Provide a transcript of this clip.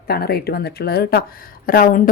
ആണ് റേറ്റ് വന്നിട്ടുള്ളത് കേട്ടോ. റൗണ്ട്.